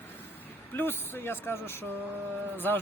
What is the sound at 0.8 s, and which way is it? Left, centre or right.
Speech, left.